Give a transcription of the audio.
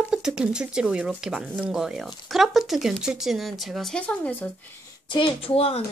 크라프트 견출지로 이렇게 만든 거예요. 크라프트 견출지는 제가 세상에서 제일 좋아하는.